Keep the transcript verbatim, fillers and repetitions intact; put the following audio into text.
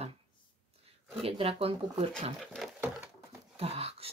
Будет дракон-пупырка. Так,